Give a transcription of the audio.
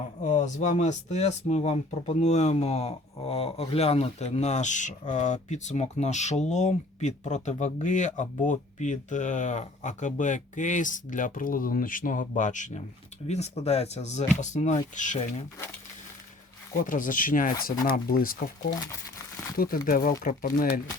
З вами СТС. Ми вам пропонуємо оглянути наш підсумок на шолом під противаги або під АКБ кейс для приладу ночного бачення. Він складається з основної кишені, котра зачиняється на блискавку. Тут іде велкро-панель.